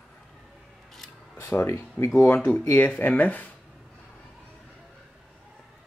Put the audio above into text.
Sorry, we go on to AFMF.